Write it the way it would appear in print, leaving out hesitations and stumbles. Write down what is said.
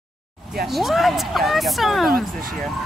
Yeah, she's What? Coming. Yeah, we got 4 dogs this year.